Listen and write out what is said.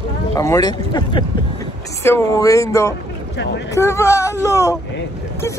Amore, ci stiamo muovendo. Che bello! Che